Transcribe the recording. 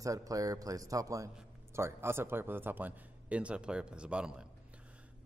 Inside player plays the top line. Sorry, outside player plays the top line. Inside player plays the bottom line.